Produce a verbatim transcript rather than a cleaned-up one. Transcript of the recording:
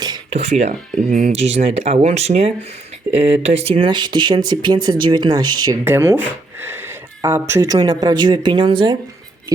To chwila, mm, gdzieś znajdę. A łącznie y, to jest jedenaście tysięcy pięćset dziewiętnaście gemów, a przeliczony na prawdziwe pieniądze.